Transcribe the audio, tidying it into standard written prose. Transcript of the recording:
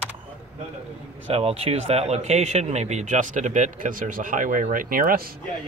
So I'll choose that location, maybe adjust it a bit because there's a highway right near us.